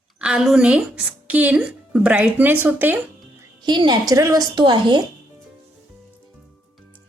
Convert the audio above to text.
आलूने skin brightness होते. ही natural वस्तू आहे.